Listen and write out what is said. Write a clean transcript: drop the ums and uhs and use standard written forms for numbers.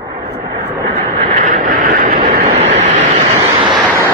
(no speech)